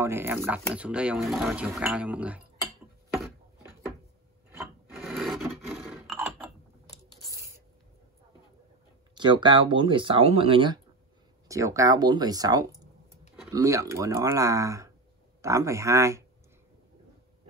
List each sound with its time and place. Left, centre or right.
0.0 s speech: centre
4.5 s filing: centre
7.3 s writing: centre
9.1 s speech: centre